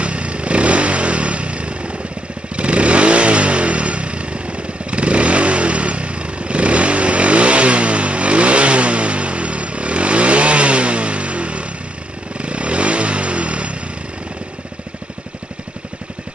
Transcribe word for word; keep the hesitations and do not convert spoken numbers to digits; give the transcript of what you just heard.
(no speech)